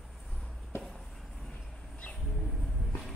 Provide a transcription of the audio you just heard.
(no speech)